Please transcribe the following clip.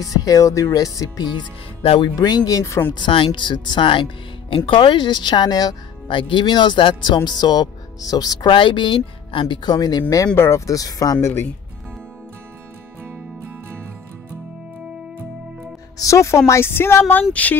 Healthy recipes that we bring in from time to time. Encourage this channel by giving us that thumbs up, subscribing, and becoming a member of this family. So for my cinnamon